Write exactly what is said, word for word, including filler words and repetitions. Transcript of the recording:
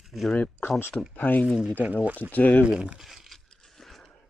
You're in constant pain and you don't know what to do, and